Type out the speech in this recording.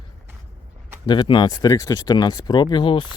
19 рік, 114 пробігу.